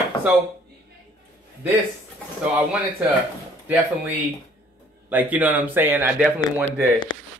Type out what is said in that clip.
So I wanted to definitely, like, you know what I'm saying? I definitely wanted to